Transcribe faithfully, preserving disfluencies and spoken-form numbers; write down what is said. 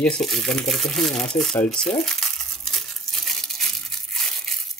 ये इसे ओपन करते हैं यहाँ से साइड से।